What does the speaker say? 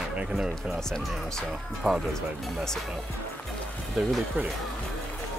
I can never pronounce that name, so I apologize if I mess it up. But they're really pretty.